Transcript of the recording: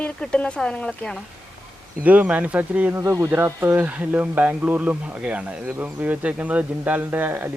കിട്ടുന്ന സാധനങ്ങളൊക്കെയാണോ? ഇത് മാനുഫാക്ചർ ചെയ്യുന്നത് ഗുജറാത്തിലും ബാംഗ്ലൂരിലും ഒക്കെയാണ്. ഇതിപ്പം ഉപയോഗിച്ചേക്കുന്നത് ജിൻഡാലിന്റെ.